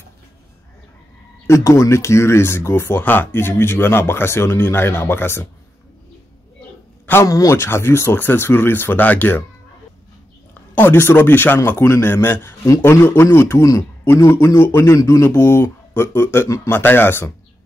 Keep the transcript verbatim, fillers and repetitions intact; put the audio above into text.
Ego one ka ị raise go for her iji iji wee na-agbakasị ọnụ niile anyị na-agbakasị? How much have you successfully raised for that girl? All this rubbish anụ maka unu na-eme. Onye onye otu unu, onye onye onye ndu unu bụ Mathias.